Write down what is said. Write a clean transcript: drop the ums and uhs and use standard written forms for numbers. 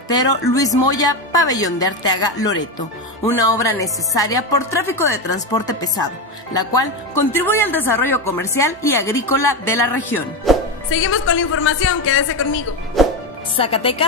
Luis Moya, Pabellón de Arteaga, Loreto, una obra necesaria por tráfico de transporte pesado, la cual contribuye al desarrollo comercial y agrícola de la región. Seguimos con la información, quédese conmigo. Zacatecas.